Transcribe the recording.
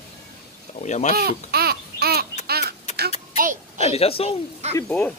A unha machuca. Ah, eles já são de boa.